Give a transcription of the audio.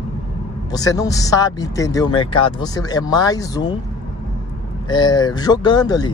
Você não sabe entender o mercado, você é mais um jogando ali.